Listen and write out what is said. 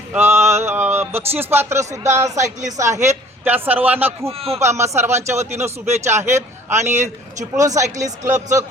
बक्षीसपात्र सुद्धा सायकलिस्ट आहेत. त्या सर्वांना खूप खूप आम्हा सर्वांच्या वतीनं शुभेच्छा आहेत आणि चिपळूण सायकलिस्ट क्लबचं.